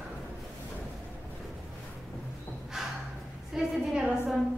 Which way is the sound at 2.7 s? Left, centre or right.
Centre.